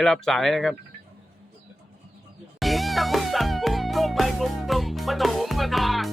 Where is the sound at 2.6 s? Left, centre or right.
Centre.